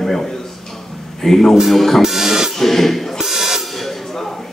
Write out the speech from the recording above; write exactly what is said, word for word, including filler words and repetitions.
Milk. Ain't no milk coming out of a chicken.